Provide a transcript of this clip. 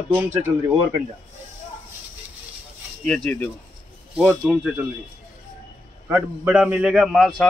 धूम से चल रही है। और कंजा ये चीज देखो, बहुत धूम से चल रही है। कट बड़ा मिलेगा, माल साफ।